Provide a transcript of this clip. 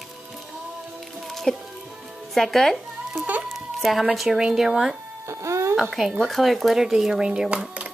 Is that good? Mm-hmm. Is that how much your reindeer want? Mm-hmm. Okay, what color glitter do your reindeer want?